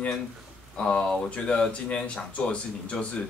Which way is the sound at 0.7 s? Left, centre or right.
Left.